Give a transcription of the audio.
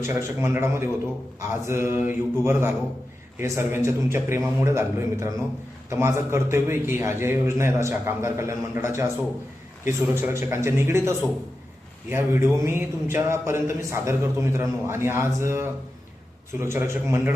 रक्षक मंडळामध्ये होतो, आज यूट्यूबर झालो. हे सर्वांच्या तुमच्या प्रेमामुळे झालेलो आहे मित्रांनो. तर माझं कर्तव्य आहे की ह्या ज्या योजना आहेत अशा कामगार कल्याण मंडळाच्या असो की सुरक्षा रक्षकांच्या निगडीत असो, या व्हिडिओ मी तुमच्यापर्यंत मी सादर करतो मित्रांनो. आणि आज सुरक्षा रक्षक मंडळ.